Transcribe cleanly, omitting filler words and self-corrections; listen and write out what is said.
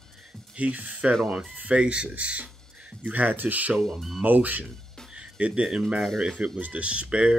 He fed on faces. You had to show emotion. It didn't matter if it was despair.